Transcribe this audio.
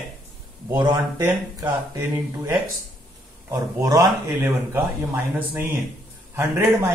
Boron 10 का 10 into x और boron 11 का, ये माइनस नहीं है, 100।